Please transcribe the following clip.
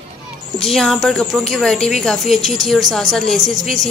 जी यहाँ पर कपड़ों की वैरायटी भी काफ़ी अच्छी थी और साथ साथ लेसेस भी थी।